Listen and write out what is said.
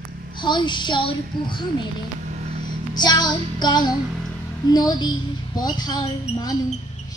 শস্যৰ পোখা মেলে, যাৰ গানত নদী, পথাৰ, মানুহ।